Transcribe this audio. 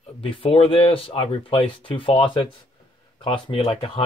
Before this, I replaced two faucets. Cost me like